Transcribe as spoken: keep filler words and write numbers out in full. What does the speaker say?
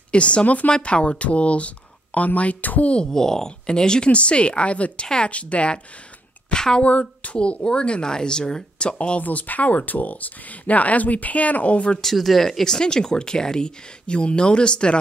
Is some of my power tools on my tool wall. And as you can see, I've attached that power tool organizer to all those power tools. Now, as we pan over to the extension cord caddy, you'll notice that